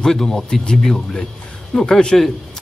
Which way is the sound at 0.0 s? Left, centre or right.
Centre.